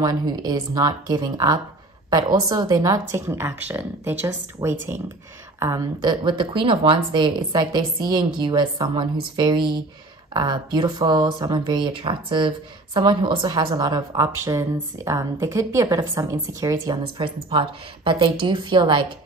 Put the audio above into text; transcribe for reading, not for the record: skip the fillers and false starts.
Who is not giving up, but also they're not taking action. They're just waiting. With the Queen of Wands, it's like they're seeing you as someone who's very beautiful, someone very attractive, someone who also has a lot of options. There could be a bit of some insecurity on this person's part, but they do feel like